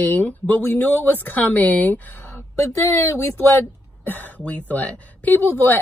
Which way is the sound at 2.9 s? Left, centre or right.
Left.